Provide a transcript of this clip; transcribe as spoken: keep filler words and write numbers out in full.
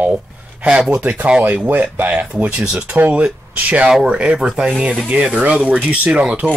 Have what they call a wet bath, which is a toilet, shower, everything in together. In other words, you sit on the toilet.